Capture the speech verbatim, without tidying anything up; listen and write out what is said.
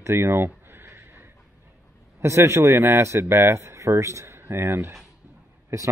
You know, essentially an acid bath first, and it's not.